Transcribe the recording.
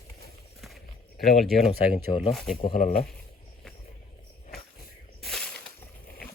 ఇక్కడ వాళ్ళు జీవనం సాగించేవాళ్ళు ఈ గుహలల్లో.